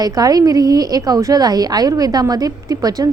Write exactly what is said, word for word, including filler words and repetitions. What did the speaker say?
काळी मिरी ही एक औषध आहे. आयुर्वेदामध्ये ती पचन.